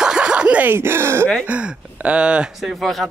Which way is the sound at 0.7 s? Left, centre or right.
Right.